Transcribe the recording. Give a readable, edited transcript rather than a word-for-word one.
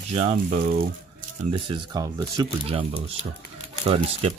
Jumbo, and this is called the Super Jumbo. So go ahead and skip.